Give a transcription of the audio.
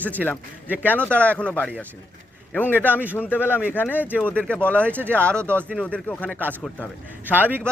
এসেছিলাম যে কেন তারা এখনও বাড়ি আসেনি, এবং এটা আমি শুনতে পেলাম এখানে যে ওদেরকে বলা হয়েছে যে আরও 10 দিন ওদেরকে ওখানে কাজ করতে হবে। স্বাভাবিকভাবে।